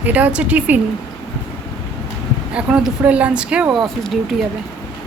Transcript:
এটা হচ্ছে টিফিন। এখনও দুপুরের লাঞ্চ খেয়ে ও অফিস ডিউটি যাবে।